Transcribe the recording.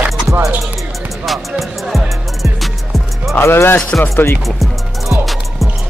Ale leszcze na stoliku.